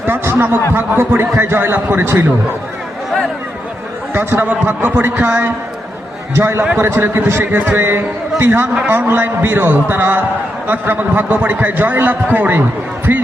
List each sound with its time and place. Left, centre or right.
0.0 s a man's voice: right
4.1 s a man's voice: right
6.4 s a man's voice: right
13.1 s a sound: right